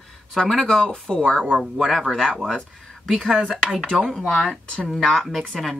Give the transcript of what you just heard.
So I'm gonna go 4 or whatever that was, because I don't want to not mix in